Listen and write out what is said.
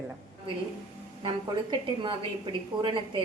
நம் கொழுக்கட்டை மாவில் இப்படி பூரணத்தை.